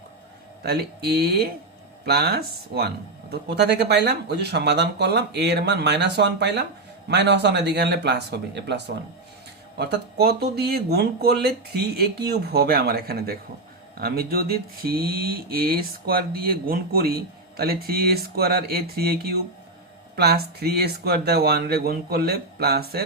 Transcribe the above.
তাহলে এ plus one. তো কোথা থেকে পাইলাম? ওই যে সমাধান করলাম, এ এর মান মাইনাস ওয়ান পাইলাম। মাইনাস ওয়ান এদিকে আনলে প্লাস হবে, এ প্লাস ওয়ান। অর্থাৎ কত দিয়ে গুণ করলে থ্রি এ কিউব হবে আমার এখানে? দেখো, আমি যদি থ্রি এ স্কোয়ার দিয়ে গুণ করি, তাহলে three A square R a three a cube plus three a square the one রে গুণ করলে প্লাসের।